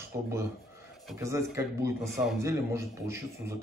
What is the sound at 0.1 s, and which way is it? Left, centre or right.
Speech, centre.